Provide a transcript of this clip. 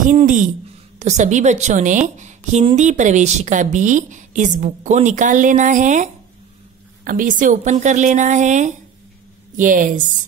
हिंदी। तो सभी बच्चों ने हिंदी प्रवेशिका बी इस बुक को निकाल लेना है। अभी इसे ओपन कर लेना है। यस।